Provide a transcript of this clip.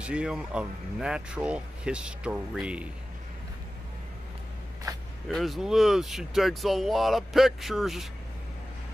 Museum of Natural History. Here's Liz. She takes a lot of pictures.